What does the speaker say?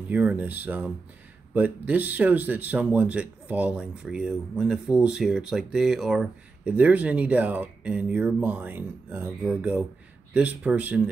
Uranus. But this shows that someone's falling for you. When the Fool's here, it's like they are, if there's any doubt in your mind, Virgo, this person